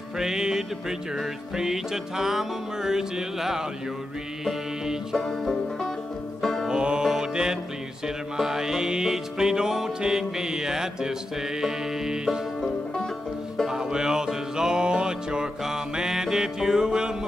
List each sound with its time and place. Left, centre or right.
0.2 s music: centre
5.1 s music: centre
6.7 s music: centre
13.7 s music: centre